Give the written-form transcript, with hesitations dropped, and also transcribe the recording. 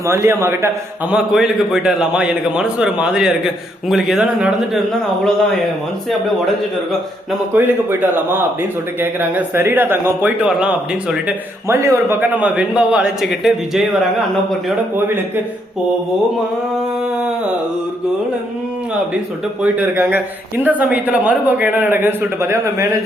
மல்லி அம்மா கிட்ட, அம்மா கோயிலுக்கு போயிட்டு வரலாமா, எனக்கு மனசு ஒரு மாதிரியா இருக்கு, உங்களுக்கு எதனா நடந்துட்டு இருந்தா நான் அவ்வளவுதான், என் மனசே அப்படியே உடஞ்சிட்டு இருக்கும், நம்ம கோயிலுக்கு போயிட்டு வரலாமா அப்படின்னு சொல்லிட்டு கேக்குறாங்க. சரிடா தங்கம் போயிட்டு வரலாம் அப்படின்னு சொல்லிட்டு மல்லி ஒரு பக்கம் நம்ம வெண்பாவை அழைச்சிக்கிட்டு விஜய் வராங்க. அன்னபூர்ணியோட கோவிலுக்கு போவோமா ஊர்கோலம் அப்படின்னு சொல்லிட்டு போயிட்டு இருக்காங்க. இந்த சமயத்துல மறுபக்கம் என்ன நடக்குதுன்னு சொல்லிட்டு பார்த்தீங்கன்னா அந்த மேனேஜர்.